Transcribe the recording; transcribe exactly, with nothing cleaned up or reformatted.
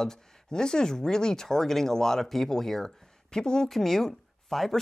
And this is really targeting a lot of people here. People who commute, five percent.